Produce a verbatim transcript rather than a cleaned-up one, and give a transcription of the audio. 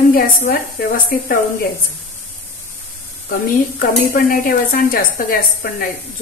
गॅसवर व्यवस्थित तळून घ्यायचं. कमी कमी पण नाही ठेवायचं आणि जास्त गॅस पण नाही.